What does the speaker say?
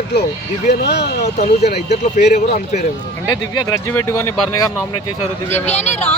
దివ్యనా తనూజనా ఇద్దట్లో fair ఎవరు, unfair ఎవరు? అంటే దివ్య గ్రడ్జి పెట్టుకొని భరణి గారు నామినేట్ చేశారు దివ్య మీద. దివ్యని.